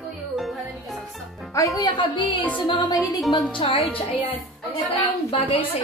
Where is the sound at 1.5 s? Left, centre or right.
Left.